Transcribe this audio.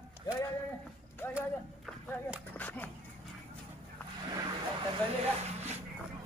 Ya, ya, ya, ya. Ya, ya, ya. Ya, ya. Terbalik dah.